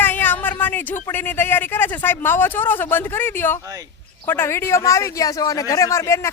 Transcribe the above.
અહીંયા અમરમાની ઝૂંપડીની તૈયારી કરે છે. સાહેબ, માવો ચોરો છો, બંધ કરી દ્યો. ખોટા વિડીયોમાં આવી ગયા છો અને ઘરે મારા બેનને.